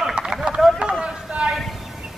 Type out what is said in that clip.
2.